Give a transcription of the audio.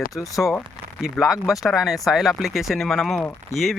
so ఈ block buster అనే soil అప్లికేషన్ని మనము ఏ